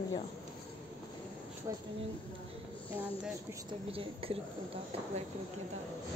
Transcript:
Ya. Tuvaletlerin genelde üçte biri kırık burada. Kapıları kırık ya da.